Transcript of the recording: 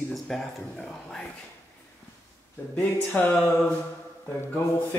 This bathroom though, like the big tub, the gold.